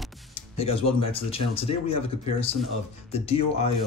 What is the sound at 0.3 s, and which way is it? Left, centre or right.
Music, centre.